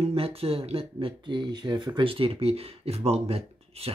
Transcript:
Met deze frequentietherapie in verband met, zeg.